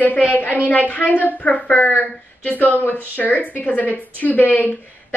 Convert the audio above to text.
I mean, I kind of prefer just going with shirts because if it's too big,